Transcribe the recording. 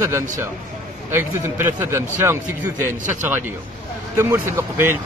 Tadamsa. Agdud mebla tadamsa, tigduda-ines ad teɣli. Tamurt n Leqbayel.